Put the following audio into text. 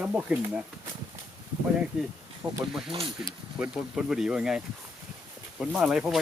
บ่ขึ้นนะ เพราะหยังที่เพราะฝนบ่แห้งขึ้นฝนบ่ดีว่าไง ฝนมาไหลเพราะว่า